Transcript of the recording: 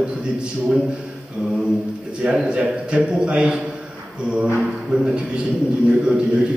Position, sehr, sehr temporeich und natürlich hinten die nötige.